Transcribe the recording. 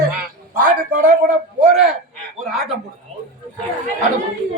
பாட்டு பாட போட போற ஒரு ஆட்டம் போடு, ஆட்டம் போடு.